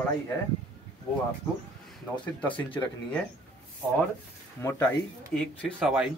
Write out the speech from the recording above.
चौड़ाई है वो आपको 9 से 10 इंच रखनी है और मोटाई 1 से 1.25 इंच।